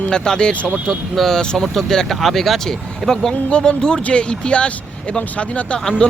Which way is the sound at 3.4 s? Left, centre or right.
Centre.